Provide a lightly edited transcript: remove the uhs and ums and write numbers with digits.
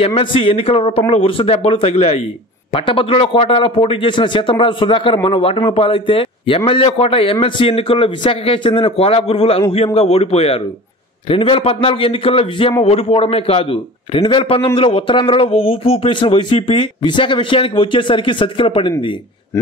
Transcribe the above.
MLC ఎన్నికల రూపంలో వరుస దెబ్బలు తగిలాయి. పట్టభద్రుల కోటాలో పోటీ చేసిన సీతంరాజు సుధాకర్ మన ఓటమి పాలైతే ఎమ్మెల్యే కోట ఎమ్మెల్సీ ఎన్నికల్లో విశాఖకే చెందిన కోలా గురువులు అనూహ్యంగా ఓడిపోయారు. 2014 ఎన్నికల్లో విజయమ్మ ఓడిపోవడమే కాదు, 2019లో ఉత్తరాంధ్రలో ఓ ఊపు ఊపేసిన వైసీపీ విశాఖ విషయానికి వచ్చేసరికి సతికిల పడింది.